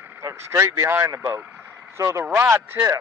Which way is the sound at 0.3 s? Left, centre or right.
Right.